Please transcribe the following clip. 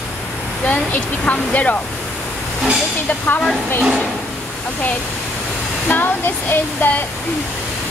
Then it becomes 0. This is the power switch. Okay. Now this is the